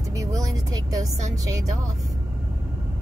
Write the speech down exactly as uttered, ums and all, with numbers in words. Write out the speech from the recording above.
To be willing to take those sunshades off.